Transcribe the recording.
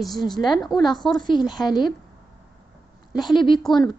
الجنجلان والآخر فيه الحليب. الحليب يكون.